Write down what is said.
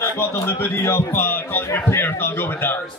I got the liberty of calling you players. I'll go with that.